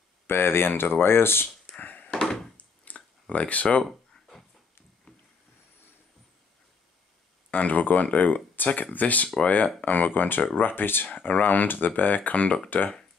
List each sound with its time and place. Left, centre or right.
0.3 s speech: left
1.8 s a sound: left
2.5 s clicking: left
3.8 s a sound: centre
7.5 s speech: left
12.6 s speech: left